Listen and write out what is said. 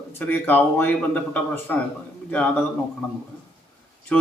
ചെറിയ കാവുമായി ബന്ധപ്പെട്ട പ്രശ്നമായിരുന്നു. ജാതകം നോക്കണം എന്ന് പറഞ്ഞു.